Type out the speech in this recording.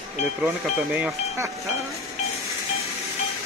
Eletrônica também, ó.